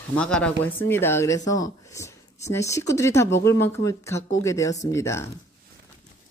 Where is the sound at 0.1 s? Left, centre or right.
Centre.